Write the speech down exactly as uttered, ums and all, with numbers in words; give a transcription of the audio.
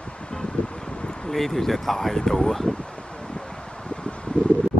呢條就係大道啊！